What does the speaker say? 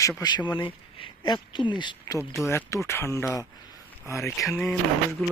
আশেপাশে মানে এত নিস্তব্ধ, এত ঠান্ডা, আর এখানে মানুষগুলো।